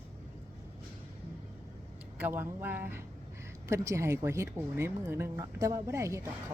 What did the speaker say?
ก็หวังว่า เพิ่นสิให้ข้อยเฮ็ดโอในมื้อหนึ่งเนาะแต่ว่าบ่ได้เฮ็ดดอกเขา